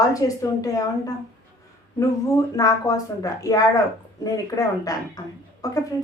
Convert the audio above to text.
Call చేస్తూ ఉంటే ఏమంటాం? నువ్వు నా కోసం రా, ఏడవకు, నేను ఇక్కడే ఉంటాను అని. Okay friends.